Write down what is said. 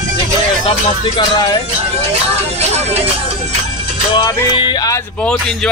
देखिए सब मस्ती कर रहा है। तो अभी आज बहुत इंजॉय।